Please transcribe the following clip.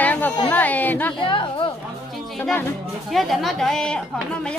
Mà cũng nói nó. Chứ cho nó cho họ nó mà.